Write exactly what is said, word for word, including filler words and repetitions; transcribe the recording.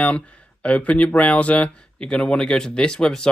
Open your browser. You're gonna wanna go to this website.